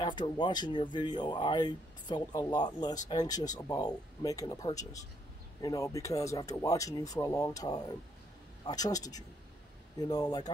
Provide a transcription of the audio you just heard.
After watching your video, I felt a lot less anxious about making a purchase, you know, because after watching you for a long time, I trusted you. You know, like.